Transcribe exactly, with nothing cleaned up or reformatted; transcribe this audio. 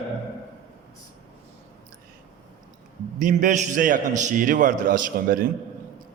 bin beş yüze yakın şiiri vardır Aşık Ömer'in.